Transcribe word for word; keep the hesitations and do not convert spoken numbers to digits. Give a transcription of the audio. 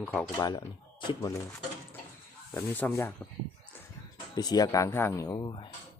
ขอบกระบาลแล้วนี่ชิดหมดเลย แบบนี้ซ่อมยากครับ ไปเสียกลางทางนี่โอ้ย